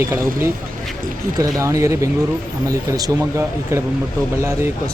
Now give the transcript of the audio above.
ಈ ಕಡೆ ಹುಬ್ಳಿ, ಈ ಕಡೆ ದಾವಣಗೆರೆ, ಬೆಂಗಳೂರು, ಆಮೇಲೆ ಈ ಕಡೆ ಶಿವಮೊಗ್ಗ, ಈ ಕಡೆ ಬಂದ್ಬಿಟ್ಟು ಬಳ್ಳಾರಿ.